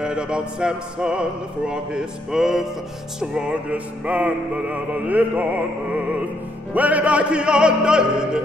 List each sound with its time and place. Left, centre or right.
0.0 s music: centre
6.7 s music: centre